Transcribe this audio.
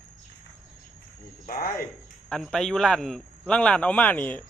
นี่สบาย อันไปอยู่ร้านลางร้านเอามานี่